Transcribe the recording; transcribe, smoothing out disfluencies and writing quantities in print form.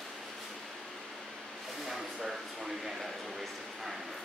I think I'm gonna start this one again. That was a waste of time.